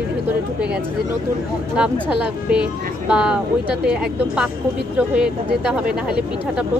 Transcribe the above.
ভিতরে ঢুকে গেছে যে নতুন গামছা লাগবে বা ওইটাতে একদম পাক পবিত্র হয়ে যেতে হবে, না হলে পিঠাটা।